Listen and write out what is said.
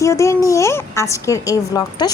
আত্মীয়দের নিয়ে আজকের এই ভ্লগটা।